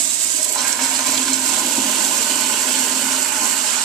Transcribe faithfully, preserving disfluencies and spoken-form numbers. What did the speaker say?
(no speech)